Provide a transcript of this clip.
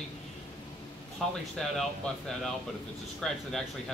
Polish that out, buff that out, but if it's a scratch that actually has